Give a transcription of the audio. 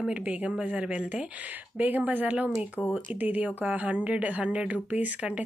మీరు బేగం బజార్ వెళ్తే బేగం బజార్లో మీకు ఇది ఒక 100 రూపీస్ కంటే.